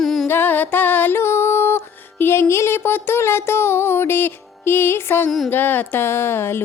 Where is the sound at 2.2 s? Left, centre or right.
Left.